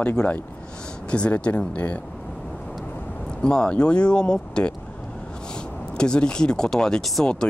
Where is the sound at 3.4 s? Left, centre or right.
Centre.